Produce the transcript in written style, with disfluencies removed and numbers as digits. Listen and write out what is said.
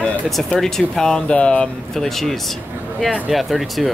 It's a 32-pound Philly cheese. Yeah. Yeah, 32.